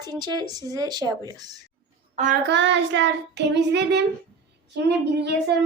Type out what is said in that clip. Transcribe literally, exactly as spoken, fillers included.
Bitince size şey yapacağız. Arkadaşlar, temizledim. Şimdi bilgisayarımı